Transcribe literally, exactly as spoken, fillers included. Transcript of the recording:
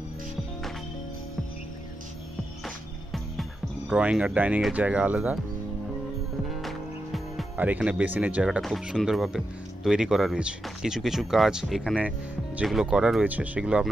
Drawing আর ডাইনিংয়ের জায়গা আলাদা। আর এখানে বেসিনের জায়গাটা খুব সুন্দরভাবে তৈরি করা রয়েছে। কিছু কিছু কাজ এখানে যেগুলো করা রয়েছে সেগুলো আপনার।